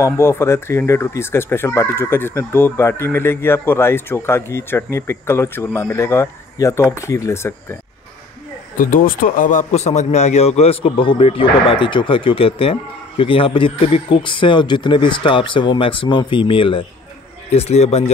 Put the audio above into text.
Combo offer है 300 rupees का special बाटी चोखा, जिसमें 2 बाटी मिलेगी आपको, राइस, चोखा, घी, चटनी, पिक्कल और चूरमा मिलेगा, या तो आप खीर ले सकते हैं। तो दोस्तों अब आपको समझ में आ गया होगा इसको बहू बेटियों का बाटी चोखा क्यों कहते हैं, क्योंकि यहाँ पे जितने भी कुक्स हैं और जितने भी स्टाफ्स हैं वो मैक्सिमम फीमेल है, इसलिए बन।